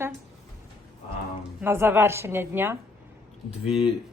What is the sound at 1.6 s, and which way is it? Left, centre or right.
A woman's voice, centre.